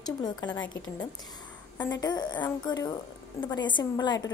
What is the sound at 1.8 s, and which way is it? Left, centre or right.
A woman's voice, centre.